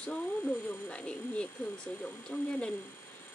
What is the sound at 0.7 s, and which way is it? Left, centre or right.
Speech, left.